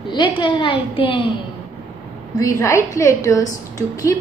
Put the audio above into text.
Letter writing. We write letters to keep